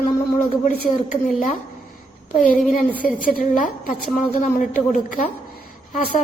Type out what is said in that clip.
നമ്മൾ മുളക് പൊടി ചേർക്കുന്നില്ല. അപ്പോൾ എരിവിനനുസരിച്ചിട്ടുള്ള പച്ചമുളക് നമ്മളിട്ട് കൊടുക്കുക. ആ.